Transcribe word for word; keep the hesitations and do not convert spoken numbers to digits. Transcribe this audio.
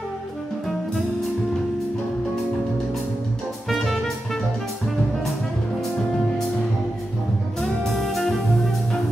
(no speech)